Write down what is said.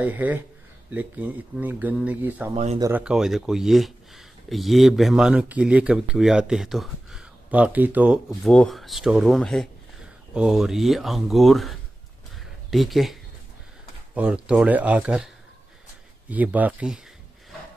है, लेकिन इतनी गंदगी सामान इधर रखा हुआ है। देखो ये मेहमानों के लिए कभी कभी आते हैं, तो बाकी तो वो स्टोर रूम है। और ये अंगूर, ठीक है, और थोड़े आकर ये बाकी।